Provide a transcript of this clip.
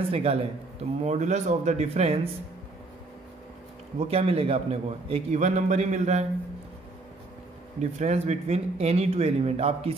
निकालें तो modulus of the difference वो क्या मिलेगा अपने को, एक इवन नंबर ही मिल रहा है। Difference between any two element, आप किसी।